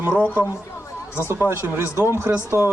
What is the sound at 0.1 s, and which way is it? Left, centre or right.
Speech, right.